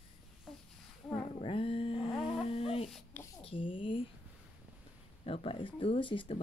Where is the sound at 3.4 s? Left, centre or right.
Left.